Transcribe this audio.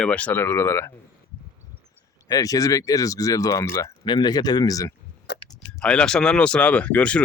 Başlarlar buralara. Herkesi bekleriz güzel doğamıza. Memleket hepimizin. Hayırlı akşamların olsun abi. Görüşürüz.